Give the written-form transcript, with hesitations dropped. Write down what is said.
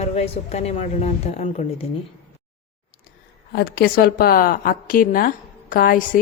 ಮರ್ವಾಯಿ ಸುಕ್ಕನೇ ಮಾಡೋಣ ಅಂತ ಅಂದ್ಕೊಂಡಿದ್ದೀನಿ. ಅದಕ್ಕೆ ಸ್ವಲ್ಪ ಅಕ್ಕಿನ ಕಾಯಿಸಿ.